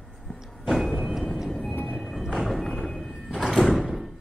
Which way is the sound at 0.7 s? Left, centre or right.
Centre.